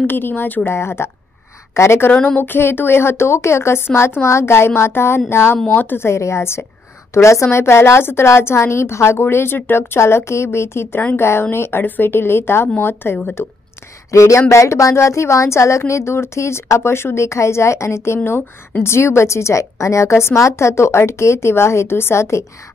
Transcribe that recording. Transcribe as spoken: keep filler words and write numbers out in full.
કામગીરીમાં જોડાયા હતા. કાર્યકરોનો મુખ્ય હેતુ એ હતો કે અકસ્માતમાં ગાય માતાના મોત થઈ રહ્યા છે. થોડા સમય પહેલા જ તળાજાની ભાગોળે જ ટ્રક ચાલકે બે થી ત્રણ ગાયોને અડફેટે લેતા મોત થયું હતું. રેડિયમ બેલ્ટ બાંધવાથી વાહન ચાલકને દૂરથી જ આ પશુ દેખાઈ જાય અને તેમનો જીવ બચી જાય અને અકસ્માત થતો અટકે તેવા હેતુ સાથે.